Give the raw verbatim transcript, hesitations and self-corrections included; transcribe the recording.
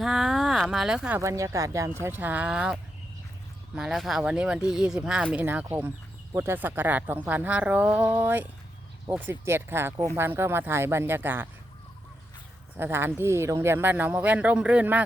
ค่ะมาแล้วค่ะบรรยากาศยามเช้าเช้าๆมาแล้วค่ะ วันนี้วันที่ ยี่สิบห้า มีนาคม พุทธศักราช สองพันห้าร้อยหกสิบเจ็ด ค่ะ โคมพันก็มาถ่ายบรรยากาศ สถานที่โรงเรียนบ้านหนองมะแว่นร่มรื่นมาก